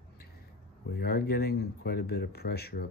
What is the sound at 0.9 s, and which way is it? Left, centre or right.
Speech, left.